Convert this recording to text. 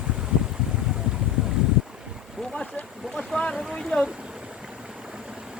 Bukas, bukas pa, araruin yun.